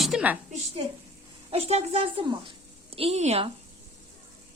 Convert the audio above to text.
Pişti mi? Pişti. İşte kızarsın mı? İyi ya.